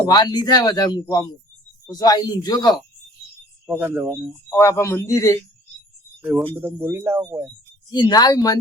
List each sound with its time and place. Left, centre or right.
0.1 s speech: centre
3.7 s speech: centre
4.4 s speech: centre
6.6 s speech: centre
7.9 s speech: centre